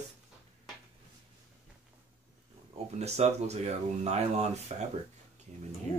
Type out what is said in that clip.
Open this up. It looks like a little nylon fabric came in here.